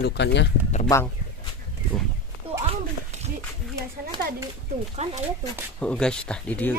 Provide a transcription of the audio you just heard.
Indukannya terbang. Tuh. Tuh ang biasanya tadi tuh kan aya tuh. Oh guys, tah di dieu.